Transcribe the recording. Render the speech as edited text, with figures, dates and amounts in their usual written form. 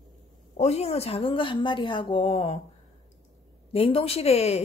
오징어 작은 거 한 마리 하고 냉동실에